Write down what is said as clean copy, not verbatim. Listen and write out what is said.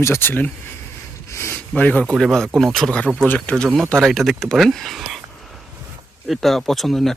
চাচ্ছিলেন বাড়িঘর করে বা কোনো ছোটোখাটো প্রজেক্টের জন্য, তারা এটা দেখতে পারেন। এটা পছন্দনীয়।